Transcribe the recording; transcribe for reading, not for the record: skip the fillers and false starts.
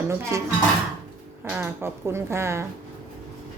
นม แชร์ค่ะ ค่ะ ขอบคุณค่ะ